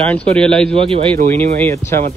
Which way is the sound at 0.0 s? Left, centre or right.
Centre.